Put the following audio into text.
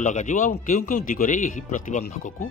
ଲଗାଯିବ ଏବଂ କେଉଁ କେଉଁ ଦିଗରେ ଏହି ପ୍ରତିବନ୍ଧକକୁ।